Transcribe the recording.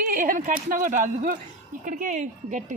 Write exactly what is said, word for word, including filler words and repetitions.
ఏమైనా కట్టినా కూడా రాదు, ఇక్కడికే గట్టి.